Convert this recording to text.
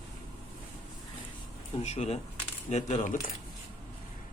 Şimdi şöyle ledler aldık.